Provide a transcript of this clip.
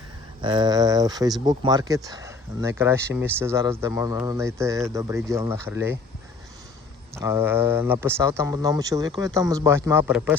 Facebook Market — найкраще місце зараз, де можна знайти добрий deal на Харлей. Написав там одному чоловіку, я там з багатьма переписувався.